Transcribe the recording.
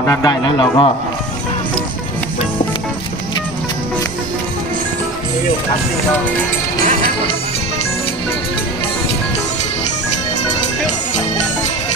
นั่นได้แล้วเราก็